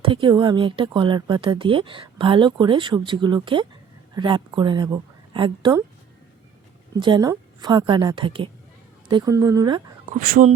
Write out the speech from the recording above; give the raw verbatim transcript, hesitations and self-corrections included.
থেকেও আমি একটা কলার পাতা দিয়ে ভালো করে সবজিগুলোকে র্যাপ করে নেব, একদম যেন ফাঁকা না থাকে। দেখুন বন্ধুরা, খুব সুন্দর।